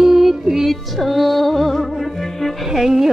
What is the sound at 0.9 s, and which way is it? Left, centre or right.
Music, centre.